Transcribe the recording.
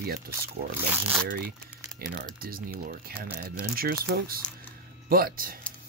Yet to score a legendary in our Disney Lorcana adventures, folks. But